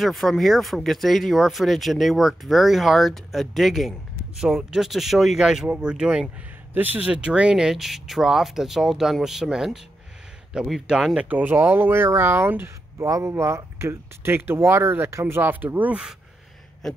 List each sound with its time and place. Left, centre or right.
0.0 s speech: centre
6.7 s speech: right
7.0 s speech: right
7.7 s speech: centre
11.1 s speech: right
13.0 s speech: right
15.5 s speech: right